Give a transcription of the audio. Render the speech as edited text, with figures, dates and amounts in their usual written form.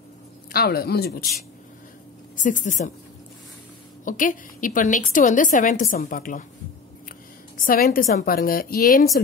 அவ்வளோ முடிஞ்சு போச்சு sixth some. Okay, இப்போ நெக்ஸ்ட் வந்து செவன்த் சம் பார்க்கலாம். செவன்த் சம் பாருங்க. ஏன்னு சொல்லி.